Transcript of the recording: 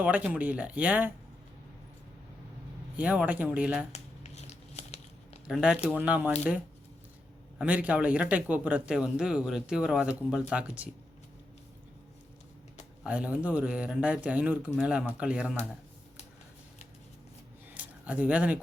உடைக்க முடியல. ஏன் உடைக்க முடியல? 2001ஆம் ஆண்டு அமெரிக்காவில் இரட்டை கோபுரத்தை வந்து ஒரு தீவிரவாத கும்பல் தாக்குச்சு. அதில் வந்து ஒரு 2500க்கு மேலே மக்கள் இறந்தாங்க. அது வேதனை.